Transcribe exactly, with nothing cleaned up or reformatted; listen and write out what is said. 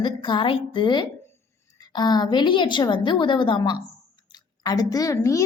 கரைத்து வெளியேற்ற வந்து உதவுதாமா. அடுத்து நீர்.